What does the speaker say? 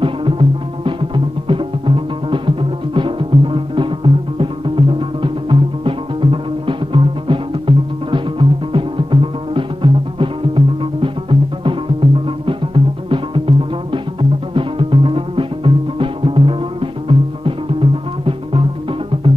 (no speech)